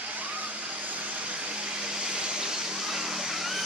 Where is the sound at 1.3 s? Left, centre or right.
Right; by 3.5 s centre.